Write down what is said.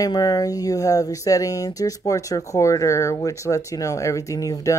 Timer, you have your settings, your sports recorder, which lets you know everything you've done.